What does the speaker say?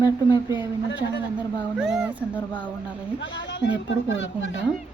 Back to my Priya Vinod channel. అందరూ బాగున్నారా guys? అందరూ బాగుండాలని నేను ఎప్పుడు కోరుకుంటా.